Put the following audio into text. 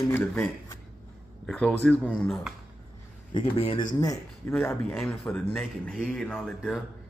Need a vent to close his wound up. It can be in his neck. You know, y'all be aiming for the neck and head and all that there.